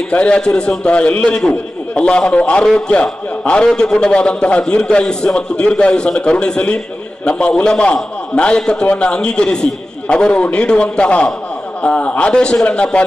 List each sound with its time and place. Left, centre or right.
0.1 s a man's voice: centre